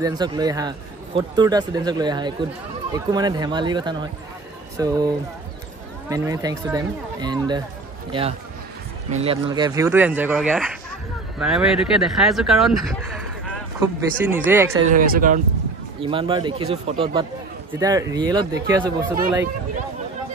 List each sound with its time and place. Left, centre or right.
0.0 s speech: centre
13.7 s speech: centre
14.9 s speech: right
16.0 s speech: right